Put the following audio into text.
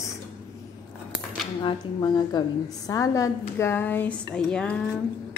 Ang ating mga gawing salad, guys. Ayan.